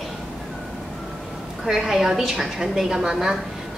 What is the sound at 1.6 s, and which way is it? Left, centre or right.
A woman's voice, centre.